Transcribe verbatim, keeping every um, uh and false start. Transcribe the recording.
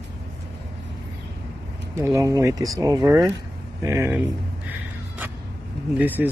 The long wait is over, and this is.